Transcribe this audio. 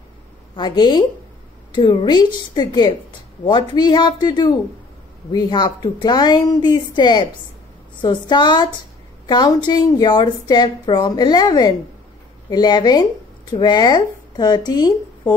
Again, to reach the gift, what we have to do? We have to climb the steps. So start counting your step from 11. 11, 12, 13,